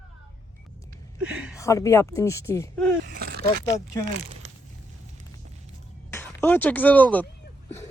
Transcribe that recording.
Harbi yaptın iş değil. Kalk lan kömür. Aa, çok güzel oldun.